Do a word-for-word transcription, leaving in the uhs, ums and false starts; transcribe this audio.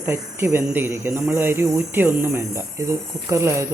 പറ്റി വെന്തിരിക്കും. നമ്മൾ അരി ഊറ്റിയൊന്നും വേണ്ട, ഇത് കുക്കറിലായത്.